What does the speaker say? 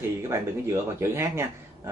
Thì các bạn đừng có dựa vào chữ hát nha.